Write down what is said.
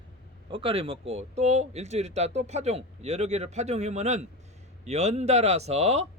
엇갈아 먹고 또 일주일 있다 또 파종, 여러 개를 파종하면은 연달아서.